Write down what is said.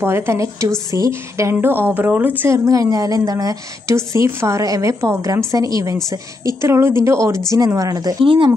പോലെ തന്നെ to see, രണ്ട് ഓവറോൾ ചേർന്ന് കഴിഞ്ഞാൽ എന്താണ്? To see far away programs and events. ഇത്രയുള്ളൂ ഇതിന്റെ ഒറിജിൻ എന്ന് പറയുന്നത്. ഇനി നമുക്ക്